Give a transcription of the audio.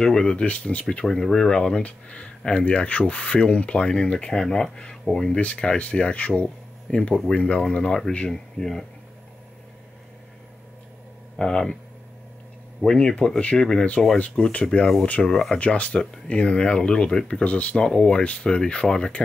Do with the distance between the rear element and the actual film plane in the camera, or in this case the actual input window on the Nitevision unit. When you put the tube in, it's always good to be able to adjust it in and out a little bit, because it's not always 35. It